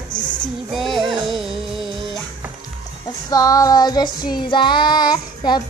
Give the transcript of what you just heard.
Just TV. I thought I just TV.